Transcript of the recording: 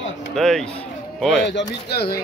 10. Olha. É, já 1.300.